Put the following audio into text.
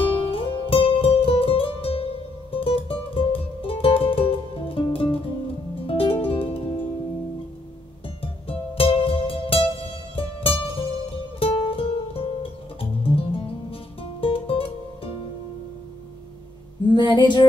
Many.